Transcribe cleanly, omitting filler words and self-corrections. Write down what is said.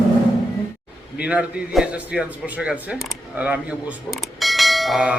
Dinner দিয়ে দিয়েছে, শ্রিয়াংশ বসে গেছে আর আমিও বসবো। আর